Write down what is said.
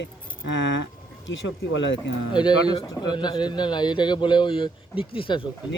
কি শক্তি বলা হয়? এটা না, এটাকে বলে ওই নিকৃষ্ট শক্তি।